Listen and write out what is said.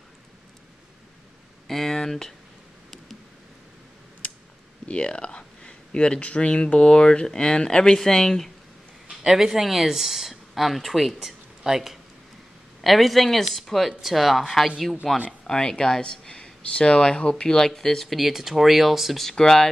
And yeah, you got a dream board, and everything is tweaked. Like, everything is put to how you want it. Alright guys, so I hope you liked this video tutorial. Subscribe.